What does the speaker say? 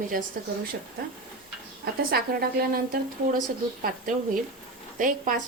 जास्त करू शकता. आता साखर टाकल्यानंतर थोडंसं दूध पातळ होईल, तर एक 5.